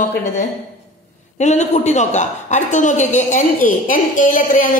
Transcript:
നോക്കേണ്ടത്? നിങ്ങളൊന്ന് കൂട്ടി നോക്കാം. അടുത്തത് നോക്കിയൊക്കെ NA. NAയിൽ എത്രയാണ്?